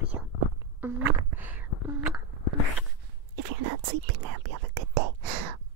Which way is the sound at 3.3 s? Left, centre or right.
Right.